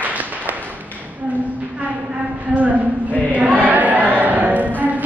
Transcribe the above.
Hi, I'm Ellen. Hey. I'm